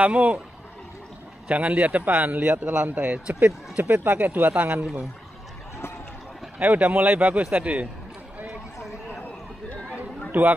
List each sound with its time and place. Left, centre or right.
0.0 s a man's voice: right
1.5 s a man's voice: right
6.6 s a man's voice: right
10.3 s speech: right